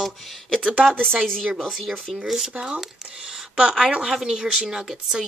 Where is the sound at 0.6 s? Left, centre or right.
Right.